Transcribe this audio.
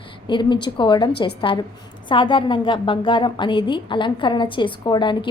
నిర్మించుకోవడం చేస్తారు. సాధారణంగా బంగారం అనేది అలంకరణ చేసుకోవడానికి.